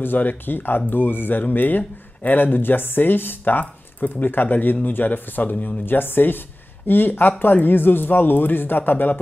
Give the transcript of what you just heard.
Provisória aqui, a 1206, ela é do dia 6, tá? Foi publicada ali no Diário Oficial da União no dia 6 e atualiza os valores da tabela.